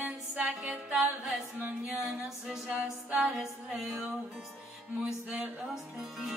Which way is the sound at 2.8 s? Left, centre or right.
Right.